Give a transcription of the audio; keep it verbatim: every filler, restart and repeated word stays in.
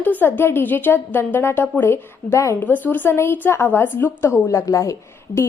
सध्या डीजेच्या दणदणाटापुढे बँड व सुरसनईचा आवाज लुप्त होऊ लागला आहे. डी.